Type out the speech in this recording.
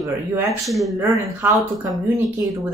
You're actually learning how to communicate with